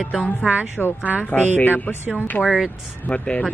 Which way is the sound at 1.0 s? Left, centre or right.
Right.